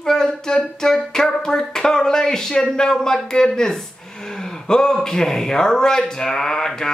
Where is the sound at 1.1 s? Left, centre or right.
Centre.